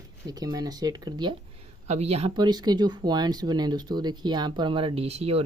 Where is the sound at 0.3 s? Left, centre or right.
Centre.